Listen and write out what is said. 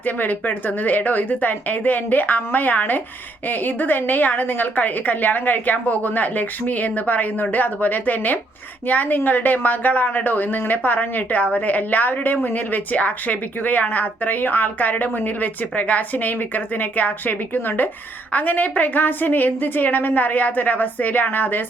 വെളിപ്പെടുത്തുന്നത്. എടോ, ഇത് എന്റെ അമ്മയാണ്, ഇത് തന്നെയാണ് നിങ്ങൾ കല്യാണം കഴിക്കാൻ പോകുന്ന ലക്ഷ്മി എന്ന് പറയുന്നുണ്ട്. അതുപോലെ തന്നെ ഞാൻ നിങ്ങളുടെ മകളാണെടോ എന്നിങ്ങനെ പറഞ്ഞിട്ട് അവരെ എല്ലാവരുടെയും മുന്നിൽ വെച്ച് ആക്ഷേപിക്കുകയാണ്. അത്രയും ആൾക്കാരുടെ മുന്നിൽ വെച്ച് പ്രകാശിനെയും വിക്രത്തിനെയൊക്കെ ആക്ഷേപിക്കുന്നുണ്ട്. അങ്ങനെ പ്രകാശിന് എന്ത് ചെയ്യണമെന്നറിയാത്തൊരവസ്ഥയിലാണ്. അതേ.